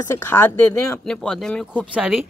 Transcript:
से खाद दे दें अपने पौधे में खूब सारी।